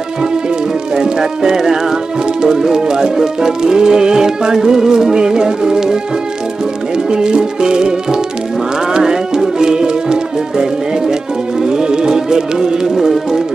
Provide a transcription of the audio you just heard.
ශිල්ප සතරා පොළොව තොපගේ පඳුරු මෙයදෝ සුගුණ ශිල්පේ මා ඇසුරේ නොදැන ගතියේ ගැලී මොහුවේ.